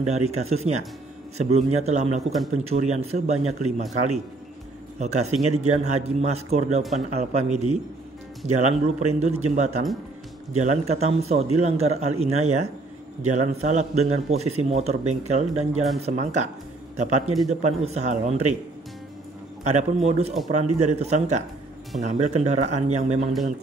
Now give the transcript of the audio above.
Dari kasusnya, sebelumnya telah melakukan pencurian sebanyak 5 kali. Lokasinya di Jalan Haji Maskur depan Alfamidi, Jalan Bulu Perindu di Jembatan, Jalan Katamso di Langgar Al-Inayah, Jalan Salak dengan posisi motor bengkel dan Jalan Semangka, tepatnya di depan usaha laundry. Adapun modus operandi dari tersangka, mengambil kendaraan yang memang dengan